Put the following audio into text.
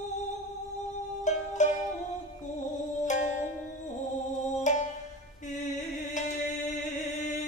こ。